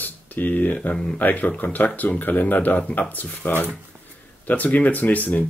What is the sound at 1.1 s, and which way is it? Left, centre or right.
Speech, left.